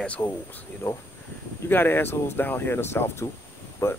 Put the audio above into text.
Assholes, you know. You got assholes down here in the South too, but.